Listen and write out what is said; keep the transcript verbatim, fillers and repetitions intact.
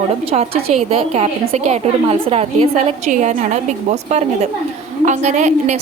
ചർച്ച ചെയ്ത് ക്യാപ്റ്റൻസിക്കായിട്ടൊരു മത്സരാർത്ഥിയെ സെലക്ട് ചെയ്യാനാണ് ബിഗ് ബോസ് പറഞ്ഞത്. അങ്ങനെ.